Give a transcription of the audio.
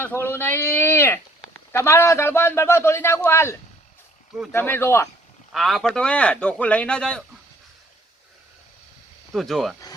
છોડું નહીં. તમારો જળબાન બળબા તોડી નાખું હાલ. તું જો. તમે જોવા. આ પર તો એ ધોકો લઈને જ આવ્યો. તું જો.